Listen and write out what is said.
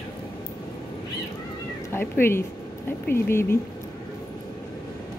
Hi, pretty. Hi, pretty baby.